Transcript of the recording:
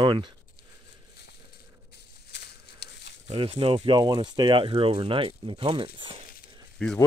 Let us know if y'all want to stay out here overnight in the comments. These